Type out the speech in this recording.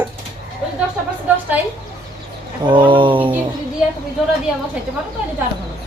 ওই 10টা পারছে 10টাই। ও। ডিম যদি দিয়ে তুমি জোড়া দিয়ে বসাইতে পারো তাহলে তো আরো ভালো।